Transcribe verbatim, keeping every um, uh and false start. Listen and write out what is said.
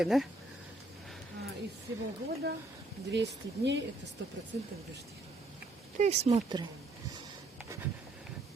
Да? А, из всего года двести дней — это сто процентов дожди. Ты смотри.